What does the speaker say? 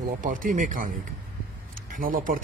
La partie mécanique. حنا la partie.